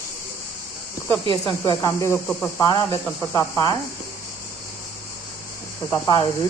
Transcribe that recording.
Këtë pjesën këtu e kam lidhur këtu përpara vetëm për ta parë. Për ta parë.